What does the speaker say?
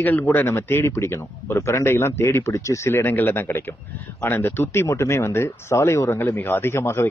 கூட நம்ம தேடி பிடிக்கணும். ஒரு பிரண்டையெல்லாம் தேடி பிடிச்சு சில இடங்கள்ல தான் கிடைக்கும். ஆனா இந்த துத்தி மட்டுமே வந்து சாலை ஓரங்களில் மிக அதிகமாகவே.